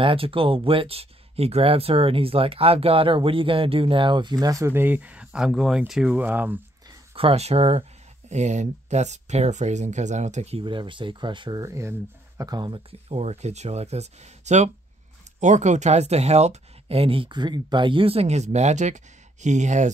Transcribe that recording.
Magical witch. He grabs her and he's like, I've got her. What are you going to do now? If you mess with me, I'm going to crush her. And that's paraphrasing because I don't think he would ever say crush her in a comic or a kid show like this. So Orko tries to help, and he, by using his magic, he has